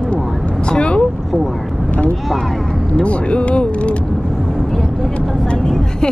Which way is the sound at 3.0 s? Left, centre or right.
Left.